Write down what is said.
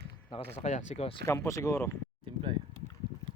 Nakasasakayan. Si Campo siguro. Timpla eh.